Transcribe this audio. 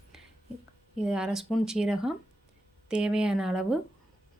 இது அரை ஸ்பூன் சீரகம், தேவையான அளவு.